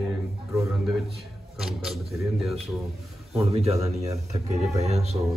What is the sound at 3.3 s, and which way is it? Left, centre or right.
Speech, centre.